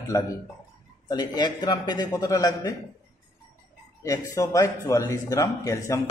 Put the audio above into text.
লাগে। তাহলে 1 গ্রাম পেতে কতটা লাগবে? 100/44 গ্রাম ক্যালসিয়াম।